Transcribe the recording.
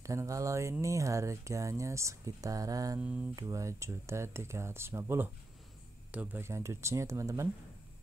Dan kalau ini harganya sekitaran 2.350.000. Itu bagian cucinya teman-teman.